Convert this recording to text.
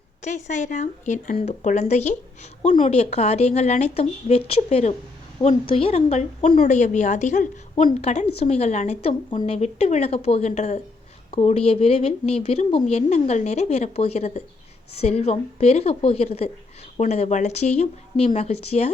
ஜெய் சாய்ராம். என் அன்பு குழந்தையே, உன்னுடைய காரியங்கள் அனைத்தும் வெற்றி பெறும். உன் துயரங்கள், உன்னுடைய வியாதிகள், உன் கடன் சுமைகள் அனைத்தும் உன்னை விட்டு விலகப் போகின்றது. கூடிய விரைவில் நீ விரும்பும் எண்ணங்கள் நிறைவேறப் போகிறது. செல்வம் பெருகப் போகிறது. உனது வளர்ச்சியையும் நீ மகிழ்ச்சியாக.